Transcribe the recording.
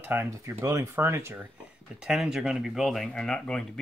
Times if you're building furniture, the tenons you're going to be building are not going to be.